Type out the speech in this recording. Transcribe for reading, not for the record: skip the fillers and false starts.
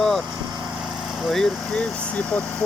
Огірки всі.